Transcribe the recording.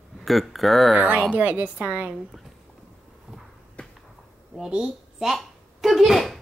Good girl. I want to do it this time. Ready, set, go get it!